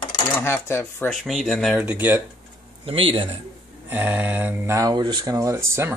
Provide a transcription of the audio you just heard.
You don't have to have fresh meat in there to get the meat in it. And now we're just going to let it simmer.